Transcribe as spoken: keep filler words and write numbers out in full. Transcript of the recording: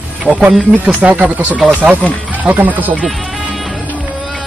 Waa kuwan, mid kasta halkaa bay kasoo galaysaa, halkan halkana kasoo duub.